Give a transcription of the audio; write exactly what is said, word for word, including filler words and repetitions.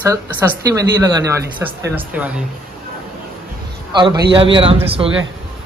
सस्ती मेहंदी लगाने वाली, सस्ते नस्ते वाली। और भैया भी आराम से सो गए।